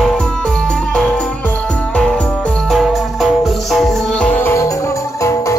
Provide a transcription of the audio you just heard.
Wis kelakon.